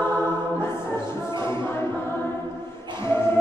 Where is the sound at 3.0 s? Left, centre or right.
Left.